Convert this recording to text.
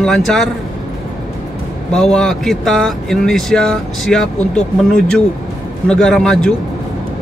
Lancar, bahwa kita Indonesia siap untuk menuju negara maju.